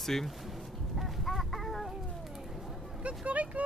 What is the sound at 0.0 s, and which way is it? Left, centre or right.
Speech, centre.